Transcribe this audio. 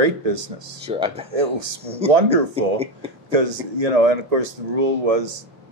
Great business. Sure. It was wonderful because, you know, and of course the rule was